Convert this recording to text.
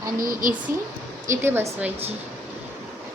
आणि AC इथे बसवायची.